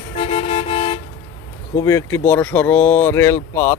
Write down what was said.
খুবই একটি বড়সড় রেলপাত।